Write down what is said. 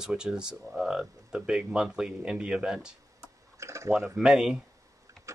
Which is the big monthly indie event, one of many.